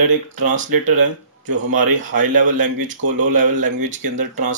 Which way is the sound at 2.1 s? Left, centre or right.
Right.